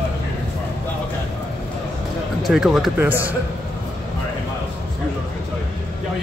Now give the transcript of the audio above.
And take a look at this.